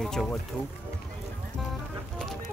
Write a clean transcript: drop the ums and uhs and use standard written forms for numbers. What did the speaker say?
ចូលវត្ថុ។